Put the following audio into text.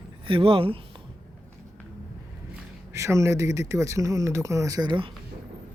এবং সামনের দিকে দেখতে পাচ্ছেন অন্য দোকান আছে আরও।